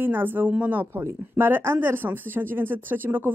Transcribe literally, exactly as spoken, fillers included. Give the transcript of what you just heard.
Nazwę Monopoly. Mary Anderson w tysiąc dziewięćset trzecim roku.